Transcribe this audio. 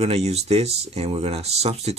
We're going to use this and we're going to substitute.